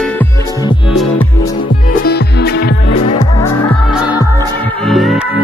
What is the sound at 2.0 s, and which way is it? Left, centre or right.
Music, left.